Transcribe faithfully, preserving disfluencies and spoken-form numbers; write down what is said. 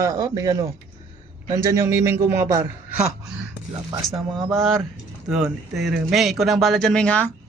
Oh, tingnan mo. Nandyan yung miming ko mga par. Ha, lapas na mga par. Ito, ito yung Meng, ikaw na ang bala dyan, Meng, ha?